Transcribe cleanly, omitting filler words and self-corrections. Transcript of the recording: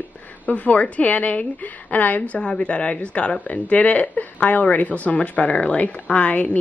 Before tanning, and I am so happy that I just got up and did it. I already feel so much better. Like, I